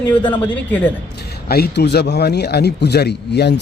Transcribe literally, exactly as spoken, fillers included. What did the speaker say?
निवेदनामध्ये मी केलेलं आहे. आई तुळजाभवानी आणि पुजारी यांचं.